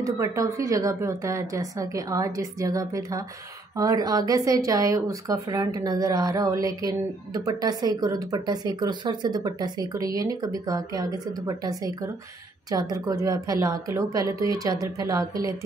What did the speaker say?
दुपट्टा उसी जगह पे होता है जैसा कि आज जिस जगह पे था, और आगे से चाहे उसका फ्रंट नज़र आ रहा हो, लेकिन दुपट्टा सही करो, दुपट्टा सही करो, सर से दुपट्टा सही करो, ये नहीं कभी कहा कि आगे से दुपट्टा सही करो, चादर को जो है फैला के लो। पहले तो ये चादर फैला के लेती।